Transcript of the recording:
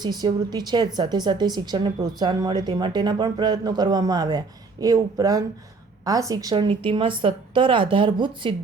શિષ્યવૃત્તિ છે જ, સાથે સાથે શિક્ષણને પ્રોત્સાહન મળે તે માટેના પણ પ્રયત્નો કરવામાં આવ્યા. એ ઉપરાંત આ શિક્ષણ નીતિમાં 17 આધારભૂત.